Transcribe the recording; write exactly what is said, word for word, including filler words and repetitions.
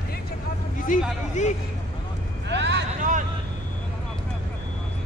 Easy, easy.